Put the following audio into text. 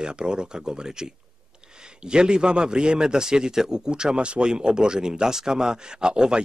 Proroka govoreći: Je li vama vrijeme da sjedite u kućama svojim obloženim daskama, a ovaj